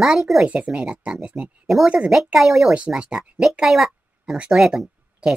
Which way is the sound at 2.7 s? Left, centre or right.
Centre.